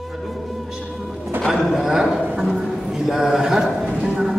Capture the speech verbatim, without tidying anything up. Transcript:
An la ilaha.